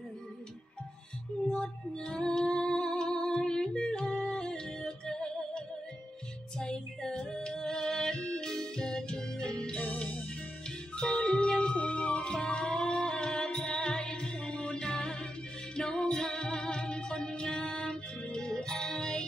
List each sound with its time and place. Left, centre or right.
1.5 s music: centre
6.6 s music: centre
11.0 s music: centre